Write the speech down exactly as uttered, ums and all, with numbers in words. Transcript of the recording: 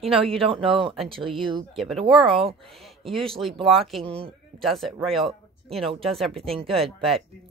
You know, you don't know until you give it a whirl. Usually blocking does it real, you know, does everything good, but